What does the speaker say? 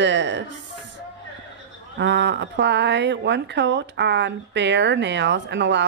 This. Apply one coat on bare nails and allow